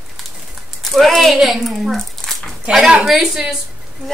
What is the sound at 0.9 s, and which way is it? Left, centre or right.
Speech, centre.